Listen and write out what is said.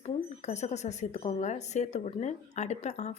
Spoon கசகசா சேர்த்துக்கோங்க. சேர்த்த உடனே அடுப்பை ஆஃப்.